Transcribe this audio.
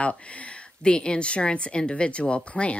The insurance individual plan.